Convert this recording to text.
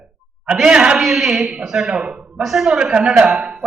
ಅದೇ ಹಾದಿಯಲ್ಲಿ ಬಸವಣ್ಣವರ ಕನ್ನಡ.